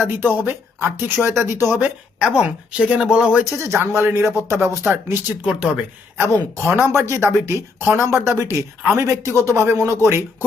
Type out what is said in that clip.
দিতে হবে, আর্থিক সহায়তা দিতে হবে এবং সেখানে বলা হয়েছে যে জানমালের নিরাপত্তা ব্যবস্থা নিশ্চিত করতে হবে। এবং খ নাম্বার যে দাবিটি, খ নাম্বার দাবিটি আমি ব্যক্তিগতভাবে মনে করি।